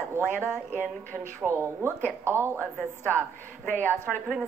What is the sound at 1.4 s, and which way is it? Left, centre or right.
Speech, right.